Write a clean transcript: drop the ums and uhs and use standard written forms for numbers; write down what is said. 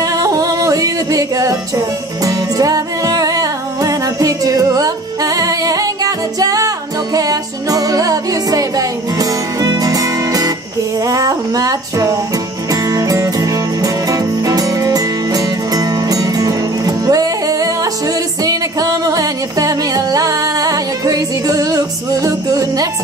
A woman with a pickup truck is driving around when I picked you up, and you ain't got a job, no cash, and no love. You say, baby, get out of my truck. Well, I should have seen it coming when you fed me a line. Your crazy good looks will look good next.